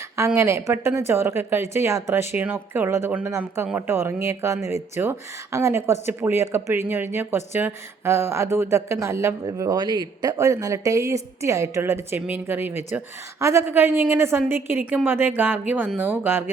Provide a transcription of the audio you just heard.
അങ്ങനെ പെട്ടെന്ന് ചോറൊക്കെ കഴിച്ച് യാത്രാ ക്ഷീണമൊക്കെ ഉള്ളത് കൊണ്ട് നമുക്ക് അങ്ങോട്ട് ഉറങ്ങിയേക്കാമെന്ന് വെച്ചു. അങ്ങനെ കുറച്ച് പുളിയൊക്കെ പിഴിഞ്ഞൊഴിഞ്ഞ് കുറച്ച് അതും ഇതൊക്കെ നല്ല പോലെ ഇട്ട് ഒരു നല്ല ടേസ്റ്റി ആയിട്ടുള്ളൊരു ചെമ്മീൻ കറിയും വെച്ചു. അതൊക്കെ കഴിഞ്ഞ് ഇങ്ങനെ സന്ധ്യയ്ക്ക് ഇരിക്കുമ്പോൾ അതേ ഗാർഗി വന്നു. ഗാർഗി.